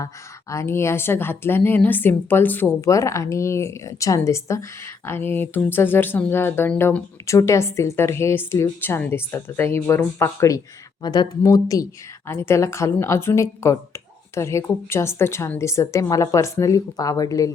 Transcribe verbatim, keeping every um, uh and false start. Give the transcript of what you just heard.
आणि अशा घातल्याने ना सिम्पल, सोबर आणि छान दिसतं. आणि तुमचं जर समजा दंड छोटे असतील तर हे स्लीव छान दिसतात. आता ही वरून पाकळी, मधात मोती आणि त्याला खालून अजून एक कट, तर हे खूप जास्त छान दिसत ते. मला पर्सनली खूप आवडलेली.